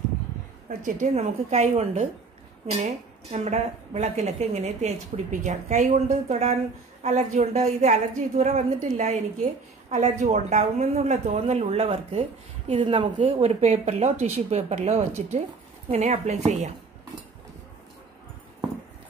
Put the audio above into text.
വച്ചിട്ട് നമുക്ക് കൈ കൊണ്ട് ഇങ്ങനെ നമ്മുടെ വിളക്കിലൊക്കെ ഇങ്ങനെ തേച്ച് പിടിപ്പിക്കാം. കൈ കൊണ്ട് തൊടാൻ അലർജി ഉണ്ട്, ഇത് അലർജി ഇതുവരെ വന്നിട്ടില്ല എനിക്ക്, അലർജി ഉണ്ടാവുമെന്നുള്ള തോന്നലുള്ളവർക്ക് ഇത് നമുക്ക് ഒരു പേപ്പറിലോ ടിഷ്യൂ പേപ്പറിലോ വച്ചിട്ട് ഇങ്ങനെ അപ്ലൈ ചെയ്യാം.